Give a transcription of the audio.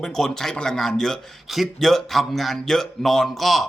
เป็นคนใช้พลังงานเยอะ คิดเยอะทำงานเยอะนอนก็